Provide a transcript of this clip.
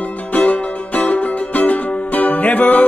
Never.